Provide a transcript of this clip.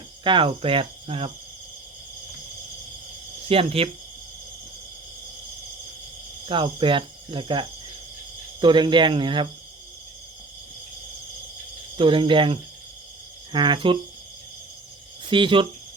98นะครับ เซียนทิพย์98แล้วก็ ตัวแดงๆเนี่ยครับ ตัวแดงๆ5ชุด4ชุด